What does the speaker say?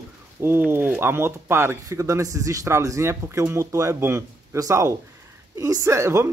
A moto para, que fica dando esses estralozinhos, é porque o motor é bom. Pessoal, vamos